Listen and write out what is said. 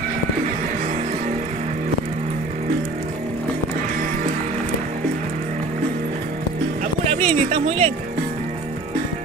Apura, Britney, estás muy lenta.